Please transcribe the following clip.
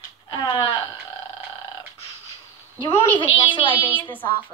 You won't even guess who I based this off